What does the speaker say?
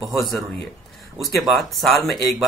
बहुत जरूरी है। उसके बाद साल में एक बार।